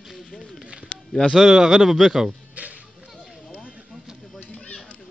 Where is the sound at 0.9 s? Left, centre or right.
Left.